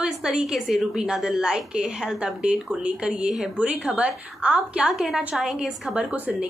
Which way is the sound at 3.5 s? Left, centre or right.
Centre.